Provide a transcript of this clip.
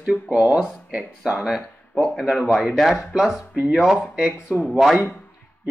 To cos x ആണ്. അപ്പോൾ എന്താണ്? Y dash plus P of x y.